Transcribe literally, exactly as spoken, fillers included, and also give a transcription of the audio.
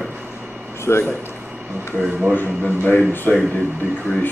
Second. Okay, motion's been made and seconded to decrease.